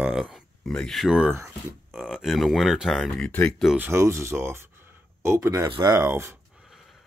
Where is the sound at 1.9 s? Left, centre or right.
Centre.